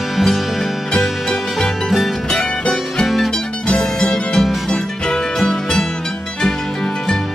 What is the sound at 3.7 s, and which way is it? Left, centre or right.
Music, centre.